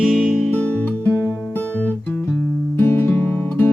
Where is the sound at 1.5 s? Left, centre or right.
Left.